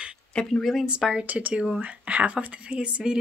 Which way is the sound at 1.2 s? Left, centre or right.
Right.